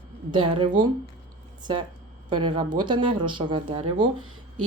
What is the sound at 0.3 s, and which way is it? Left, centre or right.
Speech, right.